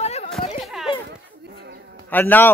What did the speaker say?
আর নাও।